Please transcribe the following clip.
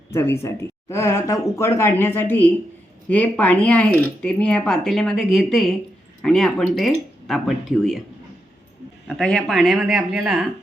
चवीसाठी. तर आता उकड काढण्यासाठी हे पाणी आहे ते मी ह्या पातेल्यामध्ये घेते आणि आपण ते तापत ठेवूया. आता ह्या पाण्यामध्ये आपल्याला.